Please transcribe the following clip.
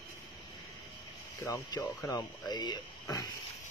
ក្រោមចកក្រោមអី។